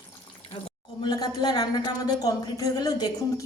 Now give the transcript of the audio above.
কমলা কাতলা রান্নাটা আমাদের কমপ্লিট হয়ে গেল। দেখুন।